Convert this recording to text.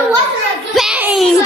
Bang!